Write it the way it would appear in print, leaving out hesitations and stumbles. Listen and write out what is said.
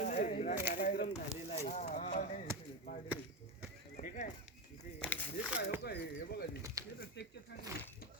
कार्यक्रम झालेला आहे. हे काय? हे काय, हो काय, हे बघा ते.